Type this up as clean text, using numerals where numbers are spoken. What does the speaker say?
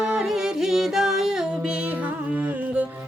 হৃদয় বিহঙ্গ।